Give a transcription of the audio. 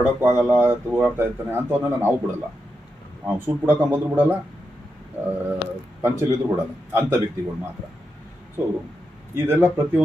ಓಡಾಡೋಕ್ಕೂ ಆಗಲ್ಲ, ಓಡಾಡ್ತಾ ಇರ್ತಾನೆ ಅಂಥವ್ರನ್ನೆಲ್ಲ ನಾವು ಬಿಡಲ್ಲ. ಅವ್ನು ಸೂಟ್ ಬಿಡೋಕೆ ಬಿಡಲ್ಲ, ಪಂಚಲ್ಲಿದ್ರು ಬಿಡಲ್ಲ ಅಂಥ ವ್ಯಕ್ತಿಗಳು ಮಾತ್ರ. ಸೊ ಇದೆಲ್ಲ ಪ್ರತಿಯೊಂದು.